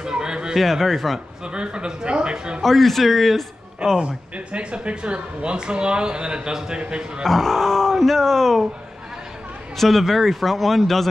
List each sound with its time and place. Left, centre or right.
0.0 s a sound: centre
0.6 s speech: centre
1.4 s speech: right
2.6 s speech: centre
4.0 s speech: right
7.2 s speech: centre
9.8 s speech: centre